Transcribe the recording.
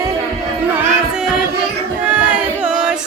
মাঝের।